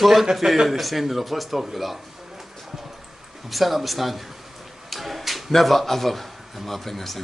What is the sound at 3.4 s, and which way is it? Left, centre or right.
Speech, centre.